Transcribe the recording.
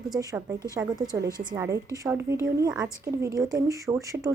সবাইকে স্বাগত। চলে এসেছি আরও একটি শর্ট ভিডিও নিয়ে। আজকের ভিডিওতে আমি সর্ষে।